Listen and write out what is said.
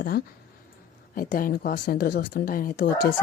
కదా. అయితే ఆయన కోసం ఎదురు చూస్తుంటే ఆయన అయితే వచ్చేసారు.